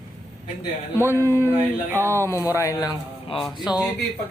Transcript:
Hindi, ano mumurahin lang yan. Oo, mumurahin lang. Oh, so Yung GB, pag